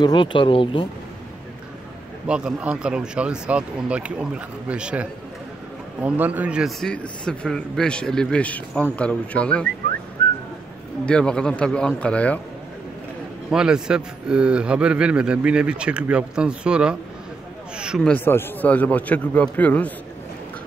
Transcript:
Rotar oldu. Bakın Ankara uçağı saat 10'daki 11.45'e. Ondan öncesi 05.55 Ankara uçağı. Diyarbakır'dan tabii Ankara'ya. Maalesef haber vermeden bir nevi check-up yaptıktan sonra şu mesaj, sadece bak check-up yapıyoruz.